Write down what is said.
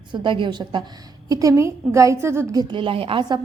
सुद्धा घेऊ शकता. इथे मी गाईचं दूध घेतलेलं आहे. आज आपण.